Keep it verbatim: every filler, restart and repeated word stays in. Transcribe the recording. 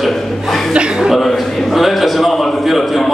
Neće se malo maltretirati, imam.